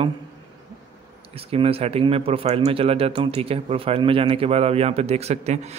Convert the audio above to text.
इसकी मैं सेटिंग में प्रोफाइल में चला जाता हूँ, ठीक है। प्रोफाइल में जाने के बाद आप यहाँ पे देख सकते हैं।